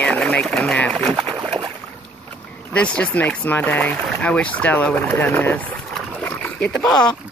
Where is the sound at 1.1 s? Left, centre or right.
Right.